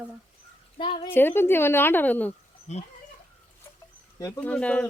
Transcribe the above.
ചെരുപ്പെന്തിയാ മോനെ? ആണ്ടിറങ്ങുന്നു. ചെരുപ്പം.